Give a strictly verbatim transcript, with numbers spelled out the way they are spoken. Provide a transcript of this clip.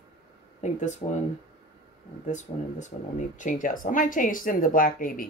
I think this one, this one, and this one will need to change out. So I might change them to black A B.